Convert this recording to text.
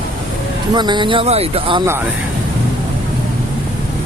ဒီမှာနိုင်ငံသားတွေတအားလာတယ်။